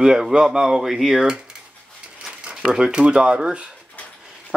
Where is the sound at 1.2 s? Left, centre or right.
Centre.